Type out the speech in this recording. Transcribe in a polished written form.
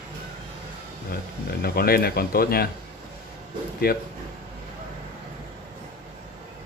Rồi, nó có lên này còn tốt nha. Tiếp.